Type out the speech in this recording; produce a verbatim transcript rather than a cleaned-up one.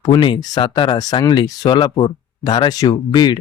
Pune, Satara, Sangli, Solapur, Dharashiv, Beed.